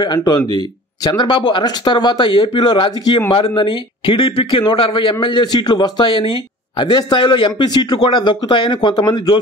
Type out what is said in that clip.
అంటోంది. చంద్రబాబు అరెస్టు తర్వాత ఏపీలో రాజకీయం మారిందని, టీడీపీకి 160 ఎమ్మెల్యే సీట్లు వస్తాయని, అదే స్థాయిలో ఎంపీ సీట్లు కూడా దక్కుతాయని కొంతమంది.